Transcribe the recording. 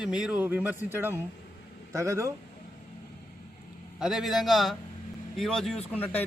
మీరు విమర్శించడం తగదు. అదేవిధంగా ఈరోజు చూసుకున్నట్టయితే.